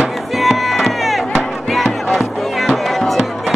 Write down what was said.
Güzel.